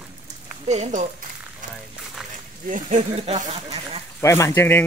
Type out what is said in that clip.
Piye entuk? Kowe mancing ning.